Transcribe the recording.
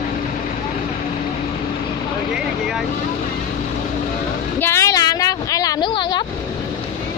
Giờ ai làm đâu? Ai làm đứng qua góc.